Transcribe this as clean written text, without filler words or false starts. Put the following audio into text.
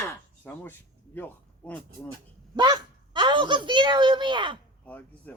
Samoş yok. Unut unut. Bak o kız yine uyumuyor. Pakize.